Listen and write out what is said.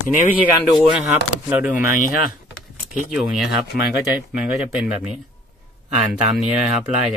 ทีนี้วิธีการดูนะครับ เราดึงออกมาอย่างนี้ใช่ไหม พลิกอยู่อย่างนี้ครับ มันก็จะเป็นแบบนี้ อ่านตามนี้นะครับไล่